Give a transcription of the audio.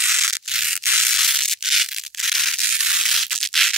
(no speech)